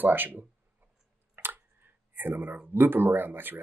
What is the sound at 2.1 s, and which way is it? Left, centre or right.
Speech, right.